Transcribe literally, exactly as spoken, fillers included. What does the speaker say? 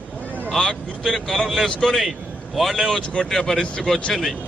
ఆ గుర్తుని కలర్లు వేసుకొని వాళ్లే వచ్చి కొట్టే పరిస్థితికి వచ్చింది.